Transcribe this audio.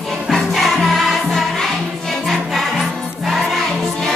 Пахчара сарай.